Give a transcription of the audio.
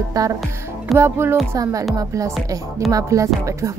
Sekitar 20 sampai 15, 15 sampai 20.